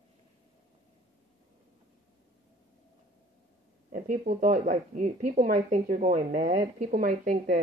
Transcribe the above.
And people thought, like, people might think you're going mad. People might think that.